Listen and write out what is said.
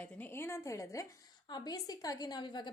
ಇದ್ದೀನಿ. ಏನಂತ ಹೇಳಿದ್ರೆ, ಬೇಸಿಕ್ ಆಗಿ ನಾವಿವಾಗ.